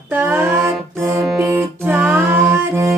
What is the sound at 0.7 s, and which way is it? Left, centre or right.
Music, centre.